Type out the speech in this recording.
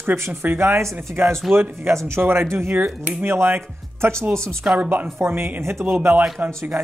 Description for you guys. And if you guys would, if you guys enjoy what I do here, leave me a like, touch the little subscriber button for me, and hit the little bell icon so you guys